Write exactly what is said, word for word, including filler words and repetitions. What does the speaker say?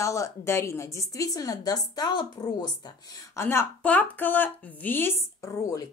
Дарина. Действительно достала просто. Она папкала весь ролик.